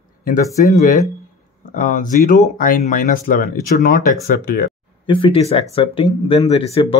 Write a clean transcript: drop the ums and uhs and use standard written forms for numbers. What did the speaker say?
In the same way, 0 and minus 11, it should not accept here. If it is accepting, then there is a bug.